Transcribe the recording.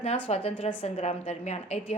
સ્વાતંત્ર્ય સંગ્રામ દરમિયાન.